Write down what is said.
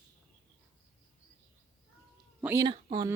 หมออี้นะ อ่อน